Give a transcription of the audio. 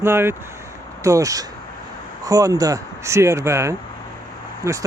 Знають. Тож, Honda CR-V. Ось.